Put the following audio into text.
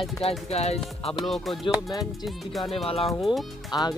Guys guys आप लोगों को जो मेन चीज़ दिखाने वाला हूँ आ।